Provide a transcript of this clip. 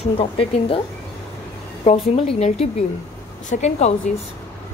Droplet in the proximal renal tubule. Second cause is